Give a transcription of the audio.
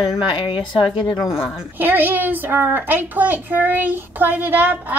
In my area, so I get it online. Here is our eggplant curry plated up.